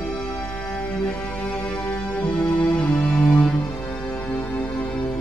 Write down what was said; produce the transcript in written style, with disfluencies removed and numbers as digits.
(no speech)